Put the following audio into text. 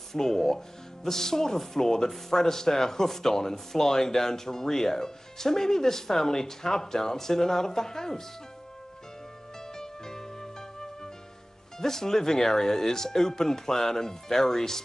Floor. The sort of floor that Fred Astaire hoofed on in Flying Down to Rio. So maybe this family tap dance in and out of the house. This living area is open plan and very